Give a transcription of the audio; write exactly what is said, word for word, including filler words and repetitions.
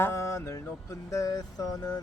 하늘 높은 데서는.